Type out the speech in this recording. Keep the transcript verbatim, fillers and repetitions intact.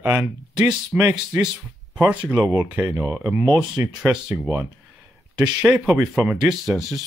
And this makes this particular volcano a most interesting one. The shape of it from a distance is